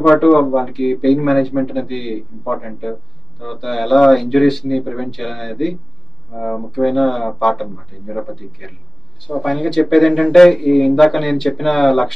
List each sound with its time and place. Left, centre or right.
0.1 s speech: centre
6.3 s speech: left
6.7 s speech: centre